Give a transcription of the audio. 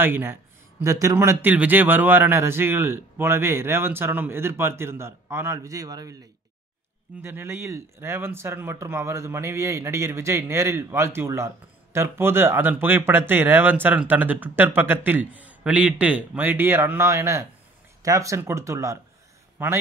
ஆகின. இந்த திருமணத்தில் விஜய் வருவார் என ரசிகர்கள் போலவே ரேவந்த் சரணும் எதிர்பார்த்திருந்தார். ஆனால் விஜய் வரவில்லை. இந்த நிலையில் ரேவந்த் சரண் மற்றும் அவரது மனைவியை நடிகர் விஜய் நேரில் வாழ்த்தியுள்ளார். தற்போது அதன் புகைப்படத்தை ரேவந்த் சரண் தனது ட்விட்டர் பக்கத்தில் வெளியிட்டு my dear அண்ணா என கேப்ஷன் கொடுத்துள்ளார்.